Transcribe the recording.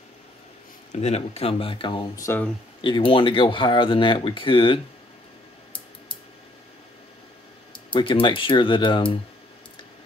And then it would come back on. So if you wanted to go higher than that, we could. We can make sure that